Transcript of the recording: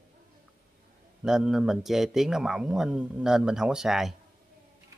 Nên mình chê tiếng nó mỏng nên mình không có xài.